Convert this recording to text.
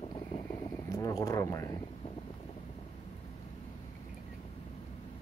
Kurre mai.